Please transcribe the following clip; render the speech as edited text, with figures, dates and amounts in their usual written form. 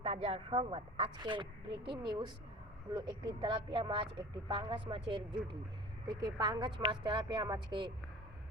তাজা সংবাদ। আজকের ব্রেকিং নিউজ হলো একটি তেলাপিয়া মাছ, একটি পাঙ্গাস মাছের জুটি থেকে পাঙ্গাস মাছ তেলাপিয়া মাছকে।